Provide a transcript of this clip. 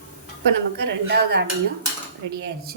இப்போ நமக்கு ரெண்டாவது அடையும் ரெடி ஆயிடுச்சு.